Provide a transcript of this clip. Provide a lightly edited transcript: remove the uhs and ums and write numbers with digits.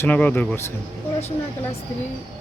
শোনা কতদূর করছেন? পড়াশোনা ক্লাস 3।